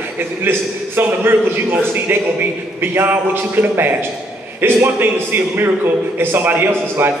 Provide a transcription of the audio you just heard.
Listen, some of the miracles you're going to see, they're going to be beyond what you can imagine. It's one thing to see a miracle in somebody else's life.